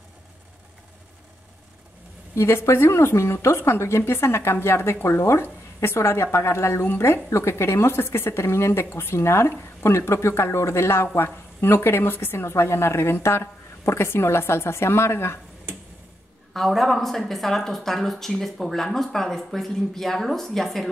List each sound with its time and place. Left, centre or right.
2.3 s a woman's voice: left
16.5 s speech: centre